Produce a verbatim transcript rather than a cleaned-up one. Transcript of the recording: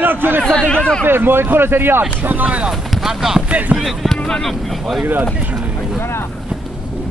Occhio che state dietro fermo e quello si rialza.